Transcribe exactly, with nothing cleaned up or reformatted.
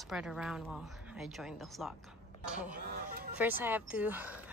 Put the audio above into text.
Spread around while I join the flock. Okay, first I have to